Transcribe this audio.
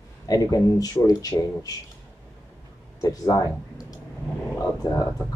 And you can surely change the design of the.